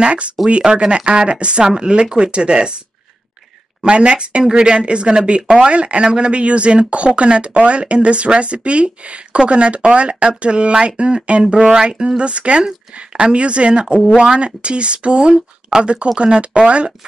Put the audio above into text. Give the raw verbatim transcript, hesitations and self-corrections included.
Next, we are gonna add some liquid to this. My next ingredient is gonna be oil, and I'm gonna be using coconut oil in this recipe. Coconut oil up to lighten and brighten the skin. I'm using one teaspoon of the coconut oil.